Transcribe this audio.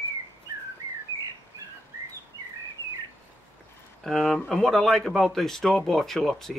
And what I like about the store-bought Shalotsy